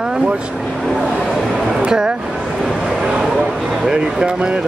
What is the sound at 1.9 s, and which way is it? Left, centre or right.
Speech, centre.